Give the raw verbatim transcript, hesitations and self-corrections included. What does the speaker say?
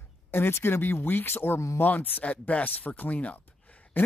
And it's gonna be weeks or months at best for cleanup. And